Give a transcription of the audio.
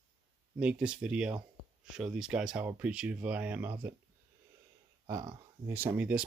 make this video, show these guys how appreciative I am of it. They sent me this